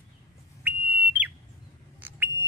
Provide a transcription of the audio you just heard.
(no speech)